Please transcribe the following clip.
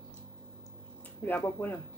เหลือบ่พู้นน่ะ